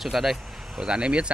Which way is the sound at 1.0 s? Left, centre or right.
Right.